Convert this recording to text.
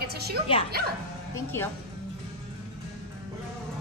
A tissue? Yeah. Yeah. Thank you.